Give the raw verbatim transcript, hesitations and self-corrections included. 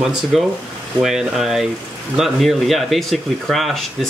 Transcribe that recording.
Months ago when I, not nearly, yeah, I basically crashed this.